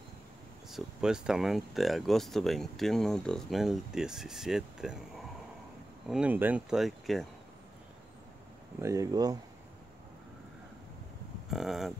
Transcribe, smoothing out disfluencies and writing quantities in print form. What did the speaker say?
Supuestamente agosto 21, 2017. Un invento ahí que me llegó.